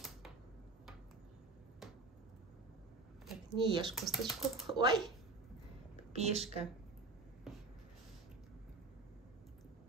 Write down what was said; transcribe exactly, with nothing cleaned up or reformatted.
Так, не ешь косточку. Ой, пишка.